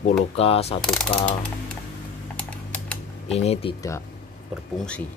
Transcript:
10K, 1K ini tidak berfungsi.